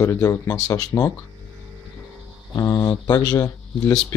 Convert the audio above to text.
Который делает массаж ног, а также для спины.